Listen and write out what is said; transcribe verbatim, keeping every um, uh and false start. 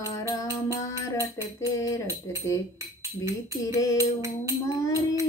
रामा रटते रटते बीती रे उमरिया।